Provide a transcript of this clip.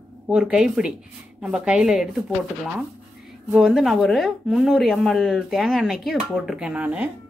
ஒரு கைப்பிடி நம்ம கையில் எடுத்து போட்டுக்கலாம். இப்போ வந்து நான் ஒரு 300 ml தேங்காய் எண்ணெய்க்கு இது போட்டிருக்கேன் நான்.